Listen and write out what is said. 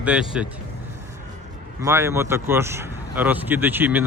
10. Маємо також розкидачі.